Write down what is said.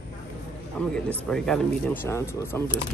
I'm gonna get this spray. Got a medium shine to it, so I'm just